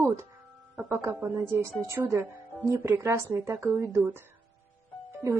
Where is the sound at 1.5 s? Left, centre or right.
Right.